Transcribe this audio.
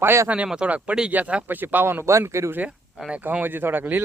પાયા હતા ને એમાં થોડાક પડી ગયા હતા, પછી પાવાનું બંધ કર્યું છે અને ઘઉં હજી થોડાક લીલા.